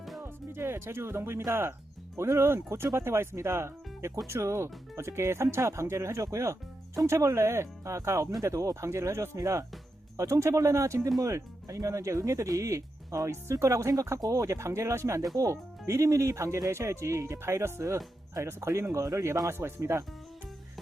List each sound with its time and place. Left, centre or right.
0.0 s music: centre
0.5 s speech: right